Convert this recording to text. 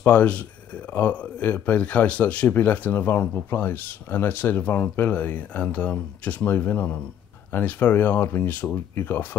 Suppose it'd be the case that she'd be left in a vulnerable place and they'd see the vulnerability and just move in on them. And it's very hard when you've got a